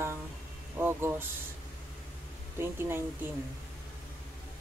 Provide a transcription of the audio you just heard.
August 2019.